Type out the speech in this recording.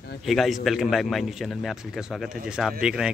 Hey guys, welcome back my new channel में आप सभी का स्वागत है। जैसा आप देख रहे हैं।